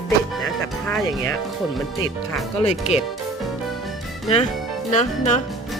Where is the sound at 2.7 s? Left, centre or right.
Left.